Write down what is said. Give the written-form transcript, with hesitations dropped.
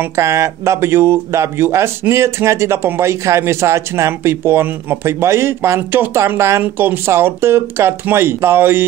អង្គការ WWS នាថ្ងៃទី18ខែមេសាឆ្នាំ2023 បានចុះតាមដានកូនផ្សោតទើបកើតថ្មីដោយ។